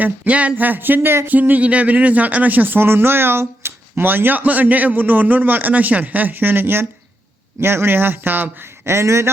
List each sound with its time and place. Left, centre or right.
0.0 s a sound: right
0.5 s speech: right
1.3 s speech: right
7.6 s a man's voice: right